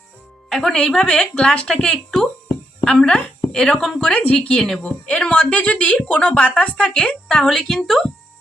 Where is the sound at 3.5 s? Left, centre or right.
Centre.